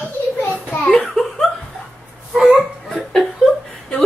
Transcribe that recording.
It